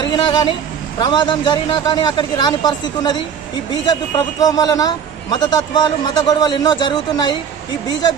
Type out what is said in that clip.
జరిగినా కానీ, ప్రమాదం జరిగినా కానీ అక్కడికి రాని పరిస్థితి ఉన్నది. ఈ బీజేపీ ప్రభుత్వం వలన మతతత్వాలు, మత గొడవలు ఎన్నో జరుగుతున్నాయి. ఈ బీజేపీ.